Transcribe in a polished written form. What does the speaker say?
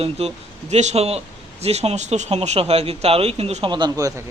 কিন্তু যে সমস্ত সমস্যা হয় কিন্তু তারই কিন্তু সমাধান করে থাকে।